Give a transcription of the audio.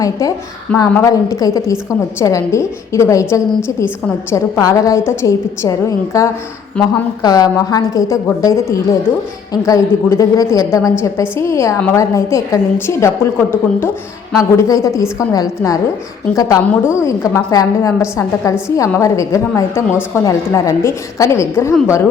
అయితే మా అమ్మవారి ఇంటికి అయితే తీసుకొని వచ్చారండి. ఇది వైజాగ్ నుంచి తీసుకొని వచ్చారు. పాలరాయితో చేయించారు. ఇంకా మొహానికి అయితే గుడ్డ అయితే తీయలేదు. ఇంకా ఇది గుడి దగ్గర తీద్దామని చెప్పేసి అమ్మవారిని అయితే ఇక్కడి నుంచి డప్పులు కొట్టుకుంటూ మా గుడికి అయితే తీసుకొని వెళ్తున్నారు. ఇంకా తమ్ముడు ఇంకా మా ఫ్యామిలీ మెంబర్స్ అంతా కలిసి అమ్మవారి విగ్రహం అయితే మోసుకొని వెళ్తున్నారండి. కానీ విగ్రహం బరువు.